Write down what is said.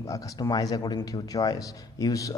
customize according to your choice. Use